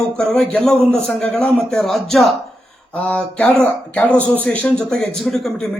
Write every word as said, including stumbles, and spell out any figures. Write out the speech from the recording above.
ನೌಕರರ ಎಲ್ಲ ವೃಂದ ಸಂಘಗಳ ಮತ್ತೆ ರಾಜ್ಯ cadre cadre association ಜೊತೆಗೆ ಎಕ್ಸಿಕ್ಯೂಟಿವ್ ಕಮಿಟಿ.